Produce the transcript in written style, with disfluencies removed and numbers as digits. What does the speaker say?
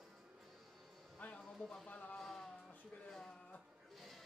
哎呀，我冇辦法啦，輸俾你啦。